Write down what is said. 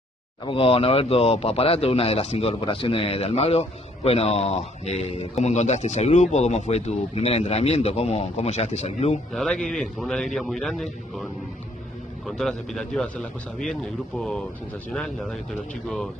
Estamos con Alberto Paparatto, una de las incorporaciones de Almagro. Bueno, ¿cómo encontraste al grupo? ¿Cómo fue tu primer entrenamiento? ¿Cómo llegaste al club? La verdad que bien, con una alegría muy grande, con todas las expectativas de hacer las cosas bien, el grupo sensacional, la verdad que todos los chicos